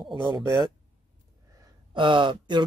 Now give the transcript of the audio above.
a little bit. It'll